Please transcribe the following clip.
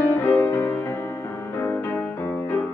(no speech)